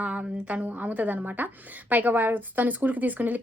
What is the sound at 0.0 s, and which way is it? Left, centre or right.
A woman's voice, right.